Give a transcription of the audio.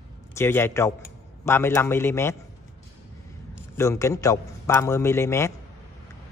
Chiều dài trục 35 mm, đường kính trục 30 mm.